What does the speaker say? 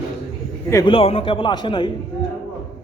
এগুলো অন্য কেবল আসে নাই।